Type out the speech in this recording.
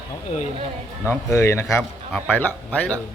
น้องเอ๋ยนะครับ น้องเอ๋ยนะครับเอาไปละไปละ